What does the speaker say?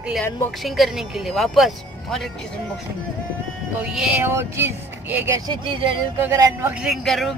Unboxing करने के लिए वापस और एक चीज अनबॉक्सिंग। तो ये है वो चीज, ये एक ऐसी चीज है जिसको अगर अनबॉक्सिंग करूँ।